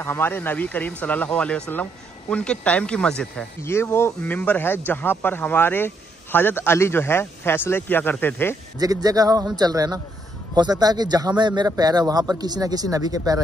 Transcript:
हमारे नबी करीम सल्लल्लाहु अलैहि वसल्लम उनके टाइम की मस्जिद है। ये वो मिंबर है जहाँ पर हमारे हज़रत अली जो है फैसले किया करते थे। जिस जगह हम चल रहे हैं ना, हो सकता है कि जहाँ में मेरा पैर है वहाँ पर किसी ना किसी नबी के पैर।